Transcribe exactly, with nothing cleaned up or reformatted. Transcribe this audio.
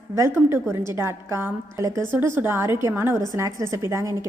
Welcome to Kurinji dot com. உங்களுக்கு சுட சுட ஆரோக்கியமான ஒரு ஸ்நாக்ஸ் ரெசிபி தாங்க இன்றைக்கி.